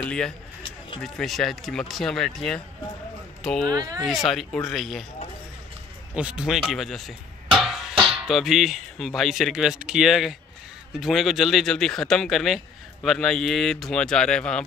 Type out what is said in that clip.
लिया है, बीच में शहद की मक्खियाँ बैठी हैं तो ये सारी उड़ रही हैं उस धुएं की वजह से। तो अभी भाई से रिक्वेस्ट किया है कि धुएं को जल्दी जल्दी ख़त्म करने, वरना ये धुआं जा रहा है वहाँ।